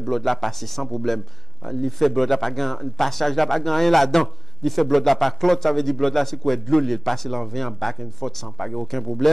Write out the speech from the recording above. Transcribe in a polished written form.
Blood la pase san pwoblèm. Li fè blood la pa gen, pasaj la pa gen anyen ladan. Li fè blood la pa clot, sa vle di blood la se kwè dlo li pase lan ven an back and forth san pa gen okenn pwoblèm.